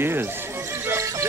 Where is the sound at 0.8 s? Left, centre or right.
Right.